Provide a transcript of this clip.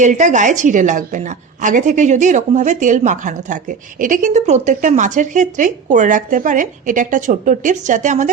তেলটা গায়ে ছিটে লাগবে না, আগে থেকে যদি এরকমভাবে তেল মাখানো থাকে। এটা কিন্তু প্রত্যেকটা মাছের ক্ষেত্রেই করে রাখতে পারেন। এটা একটা ছোট্ট টিপস যাতে আমাদের।